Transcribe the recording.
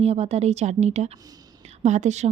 পাতার এই চাটনিটা ভাতের সঙ্গে।